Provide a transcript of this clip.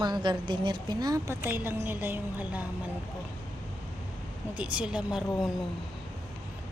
Mga gardener, pinapatay lang nila yung halaman ko. Hindi sila marunong.